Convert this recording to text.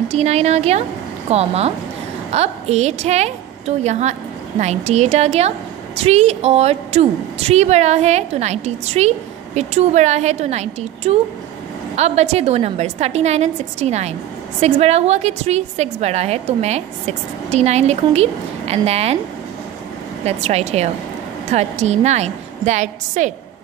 99 आ गया, कॉमा। अब 8 है तो यहाँ 98 आ गया। 3 और 2, 3 बड़ा है तो 93, फिर 2 बड़ा है तो 92। अब बचे दो नंबर्स 39 एंड 69। 6 बड़ा हुआ कि 3? 6 बड़ा है तो मैं 69 लिखूंगी and then let's write here 39। That's it.